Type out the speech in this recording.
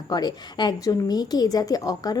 করে, একজন মেয়েকে যাতে অকারণে।